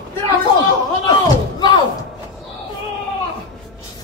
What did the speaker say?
Did I told you? Hold on, no.